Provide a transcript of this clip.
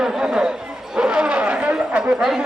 பொங்கல் வாழ்த்துக்கள். அப்ப பரிசு.